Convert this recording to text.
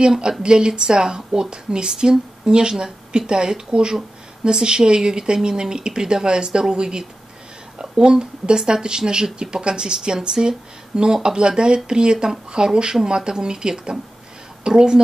Крем для лица от Мистин нежно питает кожу, насыщая ее витаминами и придавая здоровый вид. Он достаточно жидкий по консистенции, но обладает при этом хорошим матовым эффектом. Ровно.